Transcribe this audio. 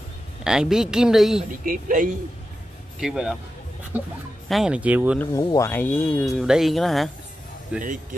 Ai biết, kiếm đi. Đi kiếm đi. Kiếm về đâu? Hai này chiều nó ngủ hoài để yên cái đó hả? Đi.